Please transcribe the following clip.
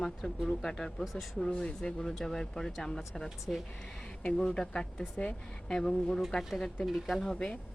মাত্র গরু কাটার প্রসেস শুরু হয়েছে। গরু জবাইয়ের পরে চামড়া ছাড়াচ্ছে, গরুটা কাটতেছে এবং গরু কাটতে কাটতে বিকাল হবে।